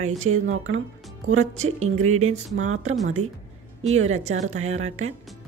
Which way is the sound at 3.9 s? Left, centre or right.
Right.